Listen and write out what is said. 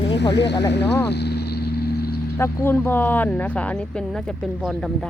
นี้เขาเรียกอะไรเนาะ ตระกูลบอนนะคะ อันนี้เป็นน่าจะเป็นบอนดำๆ